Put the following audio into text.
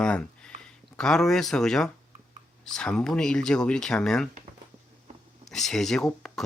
가로에서, 그죠? 3분의 1제곱 이렇게 하면 세제곱.